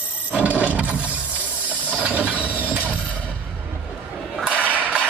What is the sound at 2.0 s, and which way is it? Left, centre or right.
Vehicle, right.